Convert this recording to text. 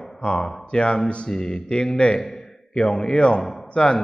吼，暂时顶礼，供养赞。